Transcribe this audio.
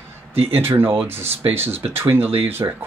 The internodes, the spaces between the leaves, are